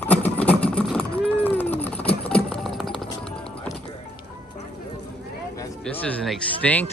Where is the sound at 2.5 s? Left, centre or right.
Centre.